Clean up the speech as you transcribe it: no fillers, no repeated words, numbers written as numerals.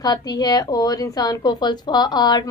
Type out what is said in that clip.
सिखाती है और इंसान को फ़लसफ़ा, आर्ट।